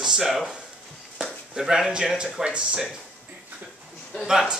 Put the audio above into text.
So that Brad and Janet are quite safe. But